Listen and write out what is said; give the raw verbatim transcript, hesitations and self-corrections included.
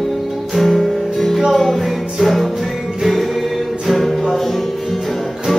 ก็ไม่ทำให้ลืมเธอไป จาก